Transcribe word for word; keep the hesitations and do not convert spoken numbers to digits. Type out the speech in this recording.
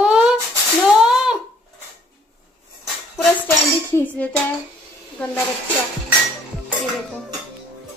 No, पूरा stand ही खींच देता है गंदा बच्चा। ये देखो।